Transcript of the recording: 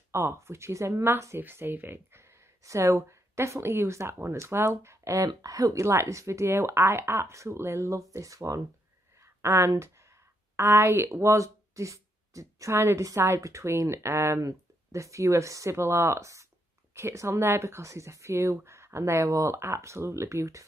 off, which is a massive saving. So definitely use that one as well. I hope you like this video. I absolutely love this one. And I was just trying to decide between the few of Sybil Art's kits on there, because there's a few and they are all absolutely beautiful.